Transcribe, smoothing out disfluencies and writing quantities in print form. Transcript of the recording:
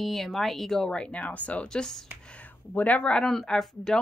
And my ego right now. So just whatever, I don't